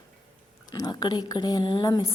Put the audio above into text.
ಆ ಕಡೆ ಈ ಕಡೆ ಎಲ್ಲ ಮಿಸ್.